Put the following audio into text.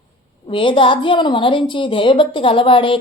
వేదాధ్యమును మొనరించి దైవభక్తి గలవాడే.